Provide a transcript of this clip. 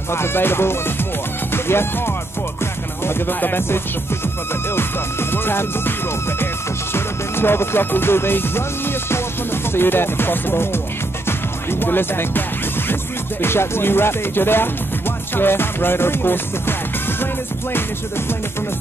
Not available. Yeah. I'll give him the message. Tams, 12 o'clock will do me. See you then if possible. If you're listening. Big shout to you, Rap, if you're there. Claire, Rona, of course.